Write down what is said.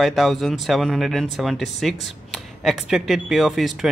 5,776. Expected payoff is